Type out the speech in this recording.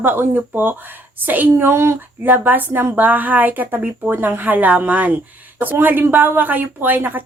Baon nyo po sa inyong labas ng bahay, katabi po ng halaman. So, kung halimbawa kayo po ay